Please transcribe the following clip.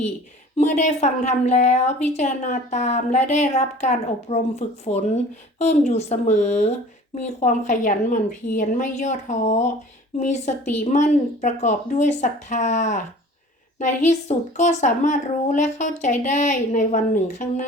เมื่อได้ฟังธรรมแล้วพิจารณาตามและได้รับการอบรมฝึกฝนเพิ่มอยู่เสมอ มีความขยันหมั่นเพียรไม่ย่อท้อ มีสติมั่นประกอบด้วยศรัทธา ในที่สุดก็สามารถรู้และเข้าใจได้ในวันหนึ่งข้างหน้า